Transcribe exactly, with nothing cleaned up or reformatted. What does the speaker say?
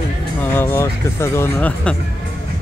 Ah, veus aquesta dona.